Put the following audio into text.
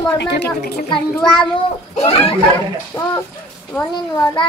Bukan dua mu. Monin.